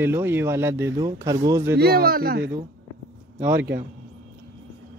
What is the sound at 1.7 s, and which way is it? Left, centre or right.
Speech, right.